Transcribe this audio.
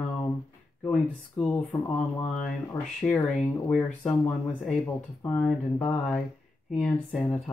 Home, going to school from online, or sharing where someone was able to find and buy hand sanitizer.